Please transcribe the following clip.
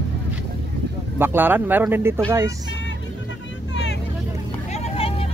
Baclaran, mayroon din dito guys.